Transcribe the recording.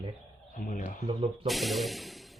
เลย เอามือเลยเหรอ ลบลบลบไปเลย